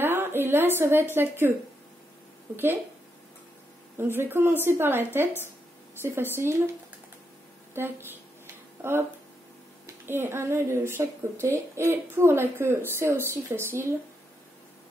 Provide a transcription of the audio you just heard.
Et là, ça va être la queue. Ok? Donc je vais commencer par la tête. C'est facile. Tac. Hop. Et un œil de chaque côté. Et pour la queue, c'est aussi facile.